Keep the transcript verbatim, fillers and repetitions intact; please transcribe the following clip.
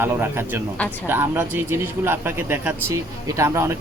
ভালো রাখার জন্য। আচ্ছা। তা আমরা যে জিনিসগুলো আপনাকে দেখাচ্ছি, এটা আমরা অনেক।